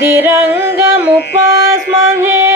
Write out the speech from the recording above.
రంగముపాస్మహే.